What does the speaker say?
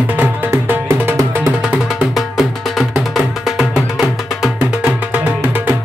(no speech)